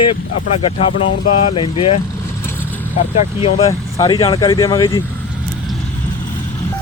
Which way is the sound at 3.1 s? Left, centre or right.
Left.